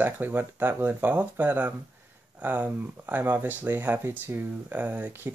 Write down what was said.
Exactly what that will involve, but I'm obviously happy to keep.